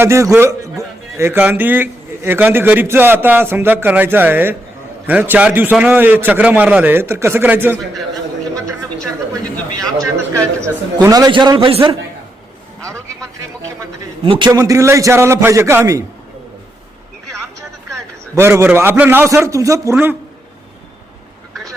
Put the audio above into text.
एखादी गरीबचं आता समजा करायचं आहे, 4 दिवसानं हे चक्र मारला आहे, तर कसं करायचं? मुख्यमंत्र्यांना विचारलं पाहिजे तुम्ही, आमच्या हातात काय त्याचं? कोणाला विचारायला पाहिजे सर? आरोग्यमंत्री, मुख्यमंत्री. मुख्यमंत्रीला विचारायला पाहिजे का आम्ही? म्हणजे आमच्या हातात काय त्याचं? बरं बरं आपलं नाव सर तुमचं पूर्ण? कशा?